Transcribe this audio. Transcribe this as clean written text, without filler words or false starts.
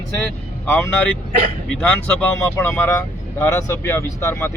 છે. આવનારી વિધાનસભામાં પણ અમારા ધારાસભ્ય આ વિસ્તારમાંથી.